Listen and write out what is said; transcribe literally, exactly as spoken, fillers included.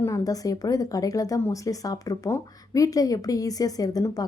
நான் தான் செய்ய போகிறோம். இது கடைகளை தான் மோஸ்ட்லி சாப்பிட்ருப்போம். வீட்டில் எப்படி ஈஸியாக செய்கிறதுன்னு பார்க்க.